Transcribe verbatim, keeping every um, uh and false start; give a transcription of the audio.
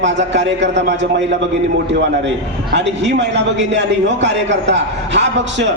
माझा कार्यकर्ता, माझ्या महिला भगिनी मोठी होणार आहे आणि ही महिला भगिनी आणि ह्यो कार्यकर्ता, हा पक्ष.